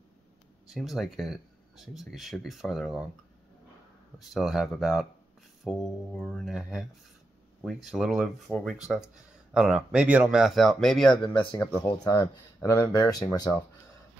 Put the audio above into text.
Seems like it should be farther along. We still have about 4.5 weeks, a little over 4 weeks left. I don't know. Maybe it'll math out. Maybe I've been messing up the whole time and I'm embarrassing myself.